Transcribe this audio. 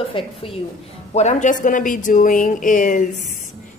Perfect for you. What I'm just gonna be doing is